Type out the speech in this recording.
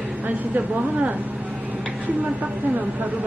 아니 진짜 뭐 하나 침만 딱 대면 바로.